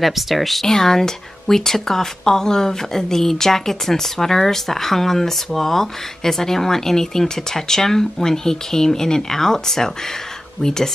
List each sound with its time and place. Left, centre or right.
0.0 s speech: centre
0.7 s speech: centre